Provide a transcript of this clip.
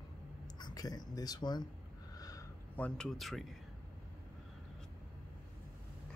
Okay, this one, 1, 2, 3.